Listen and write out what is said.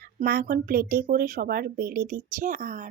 মা এখন প্লেটে করে সবার বেড়ে দিচ্ছে। আর।